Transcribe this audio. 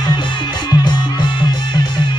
(no speech)